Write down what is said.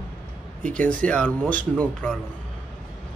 You can see almost no problem.